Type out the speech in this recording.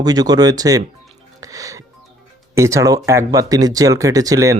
অভিযোগও রয়েছে। এছাড়াও একবার তিনি জেল খেটেছিলেন।